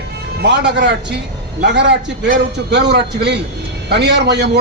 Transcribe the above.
மாநகராட்சி, நகராட்சி, பேரூராட்சிகளில் தனியார் மையம்.